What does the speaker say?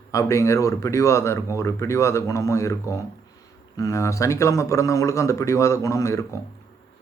அப்படிங்கிற ஒரு பிடிவாதம் இருக்கும். ஒரு பிடிவாத குணமும் இருக்கும். சனிக்கிழமை பிறந்தவங்களுக்கும் அந்த பிடிவாத குணம் இருக்கும்.